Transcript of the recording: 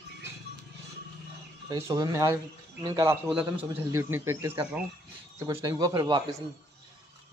तो सुबह मैं आज, मैंने कल आपसे बोला था मैं सुबह जल्दी उठने की प्रैक्टिस कर रहा हूँ, तो कुछ नहीं हुआ, फिर वापस।